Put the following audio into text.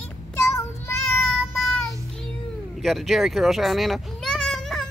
You got a Jerry curl, Shanina? No.